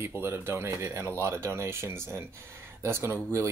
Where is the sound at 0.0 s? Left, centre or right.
Right.